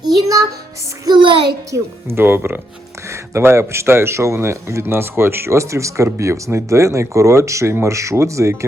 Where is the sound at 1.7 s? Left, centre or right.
Right.